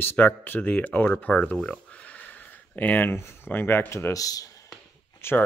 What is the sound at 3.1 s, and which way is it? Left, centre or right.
Speech, left.